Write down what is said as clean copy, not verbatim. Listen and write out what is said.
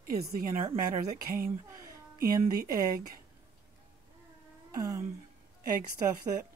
Is the inert matter that came in the egg stuff that